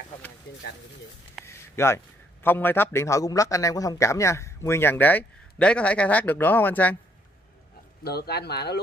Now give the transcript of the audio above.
Không, trên cành cũng vậy. Rồi, phong hơi thấp, điện thoại rung lắc anh em có thông cảm nha. Nguyên dàn đế. Đế có thể khai thác được nữa không anh Sang? Được anh, mà nó.